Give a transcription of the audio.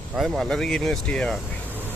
అది మళ్ళీ రీఇన్వెస్ట్ చేయాలి.